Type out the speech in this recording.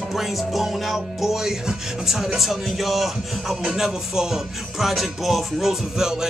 Brains blown out, boy. I'm tired of telling y'all I will never fall. Project Ball from Roosevelt.